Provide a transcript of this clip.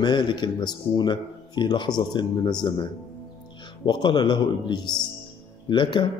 مالك المسكونة في لحظة من الزمان. وقال له إبليس: لك.